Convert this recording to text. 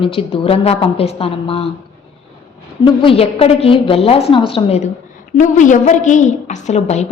నుంచి దూరంగా పంపేస్తానమ్మా. నువ్వు ఎక్కడికి వెళ్ళాల్సిన అవసరం లేదు. నువ్వు ఎవ్వరికి అస్సలు భయప.